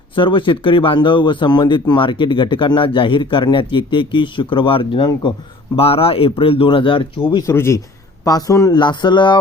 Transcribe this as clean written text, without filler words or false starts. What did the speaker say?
सर्व शेतकरी बांधव व संबंधित मार्केट घटकांना जाहीर करण्यात येते की शुक्रवार दिनांक 12 एप्रिल 2024 रोजी पासून लासलगाव.